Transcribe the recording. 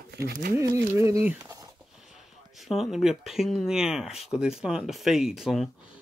It's really, really starting to be a pain in the ass because it's starting to fade. So